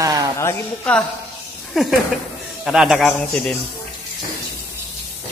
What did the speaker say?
Nah, lagi buka. Kada ada karung sidin.